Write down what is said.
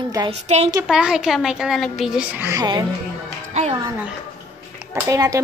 Guys, thank you pala kay Kuya Michael na nag-video sa akin. Ayun nga na. Patay natin.